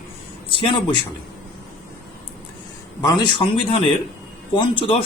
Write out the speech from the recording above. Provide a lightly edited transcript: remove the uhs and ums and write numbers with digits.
96 সালে। বাংলাদেশ সংবিধানের পঞ্চদশ